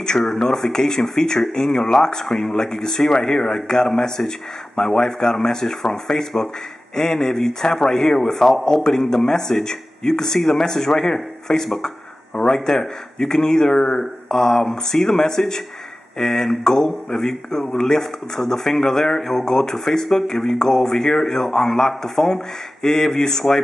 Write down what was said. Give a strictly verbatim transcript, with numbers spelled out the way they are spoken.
Feature, notification feature in your lock screen. Like you can see right here, I got a message, my wife got a message from Facebook, and if you tap right here without opening the message, you can see the message right here, Facebook, right there. You can either um, see the message and go. If you lift the finger there, it will go to Facebook. If you go over here, it'll unlock the phone. If you swipe